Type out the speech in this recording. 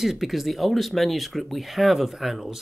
This is because the oldest manuscript we have of annals